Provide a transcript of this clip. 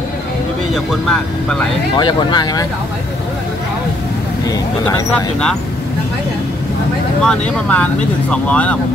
พี่อย่าคนมากปลาไหล อ๋ออย่าคนมากใช่ไหม นี่ แต่มันแซ่บอยู่นะ หม้อนี้ประมาณไม่ถึง200หรอกผม